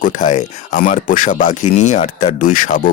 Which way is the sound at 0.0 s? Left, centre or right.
Left.